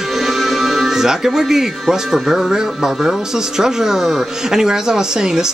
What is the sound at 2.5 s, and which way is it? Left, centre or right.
Speech, centre.